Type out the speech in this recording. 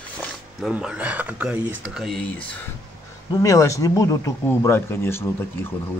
Нормально. Какая есть, такая есть. Ну, мелочь не буду такую брать, конечно, вот таких вот.